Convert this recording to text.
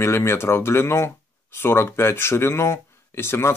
мм в длину, 45 в ширину и 17